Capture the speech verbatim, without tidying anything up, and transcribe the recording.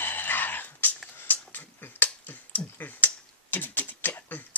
Kitty, kitty, cat.